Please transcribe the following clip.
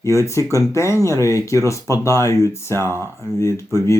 І оці контейнери, які розпадаються відповідно.